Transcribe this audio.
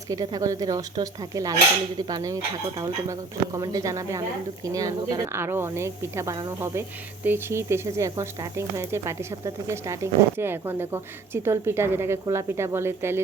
কেটে থাকো, যদি রস টস থাকে, লালি টালি যদি বানিয়ে থাকো, তাহলে তোমরা কমেন্টে জানাবে, আমি কিন্তু কিনে আনবো, কারণ আরও অনেক পিঠা বানানো হবে। তো এই শীত এসেছে, এখন স্টার্টিং হয়েছে, পাটিসাপটা থেকে স্টার্টিং হয়েছে। এখন দেখো চিতল পিঠা, যেটাকে খোলা পিঠা বলে, তেলে।